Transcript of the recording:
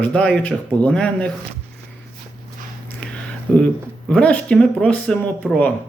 Страждаючих, полонених. Врешті ми просимо про